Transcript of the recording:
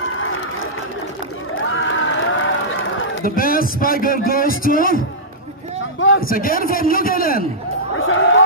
The best spiker goes to, it's again from New Canaan.